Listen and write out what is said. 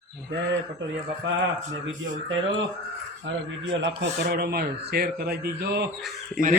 જય પટોરિયા બાપા. મેં વિડીયો ઉતાર્યો, મારો વિડીયો લાખો કરોડોમાં શેર કરાવી દીજો.